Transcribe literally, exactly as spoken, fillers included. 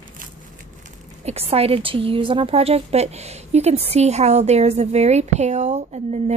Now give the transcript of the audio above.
excited to use on a project, but you can see how there's a very pale and then